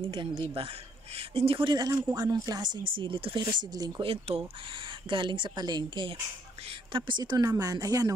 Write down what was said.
Sinigang, di ba? Hindi ko rin alam kung anong klaseng sili to, pero sidling ko ito galing sa palengke. Tapos ito naman, ayan.